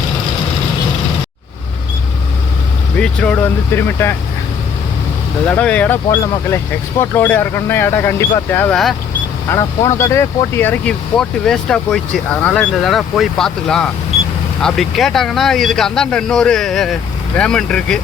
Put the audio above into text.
Beach road வந்து திரும்பிட்டேன். இந்த தடவை எடை போடல மக்களே. எக்ஸ்போர்ட் லோடு இறக்கணும்னா எடை கண்டிப்பாக தேவை. ஆனால் போன தடவை போட்டு இறக்கி போட்டு வேஸ்ட்டாக போயிடுச்சு. அதனால் இந்த தடவை போய் பார்த்துக்கலாம். அப்படி கேட்டாங்கன்னா இதுக்கு அந்தாண்ட இன்னொரு பேமெண்ட் இருக்குது.